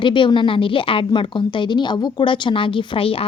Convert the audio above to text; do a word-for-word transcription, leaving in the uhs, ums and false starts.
ಕರಿಬೇವನ್ನ ನಾನಿಲ್ಲಿ ಆ್ಯಡ್ ಮಾಡ್ಕೊತಾ ಇದ್ದೀನಿ. ಅವು ಕೂಡ ಚೆನ್ನಾಗಿ ಫ್ರೈ.